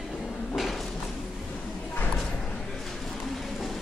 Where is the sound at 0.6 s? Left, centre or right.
Centre.